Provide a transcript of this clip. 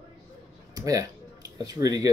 Yeah, that's really good.